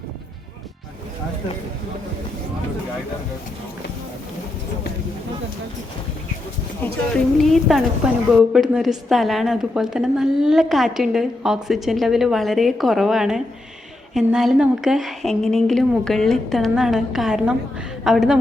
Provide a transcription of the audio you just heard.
Extremely തണുപ്പ് അനുഭവപ്പെടുന്ന ഒരു സ്ഥലമാണ്. അതുപോലെ തന്നെ നല്ല കാറ്റുണ്ട്. ഓക്സിജൻ ലെവൽ വളരെ കുറവാണ്. എന്നാലും നമുക്ക് എങ്ങനെയെങ്കിലും മുകളിലെത്തണം എന്നാണ്. കാരണം അവിടെ.